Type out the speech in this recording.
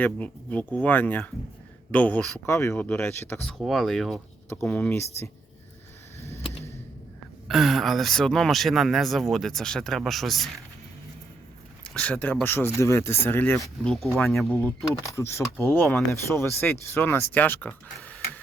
Блокування. Довго шукав його, до речі, так сховали його в такому місці. Але все одно машина не заводиться. Ще треба щось дивитися. Реле блокування було тут, тут все поломане, все висить, все на стяжках.